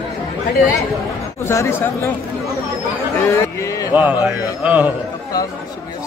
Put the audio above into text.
खड़े रहे। सारी सब लोग। वाह भाई वाह।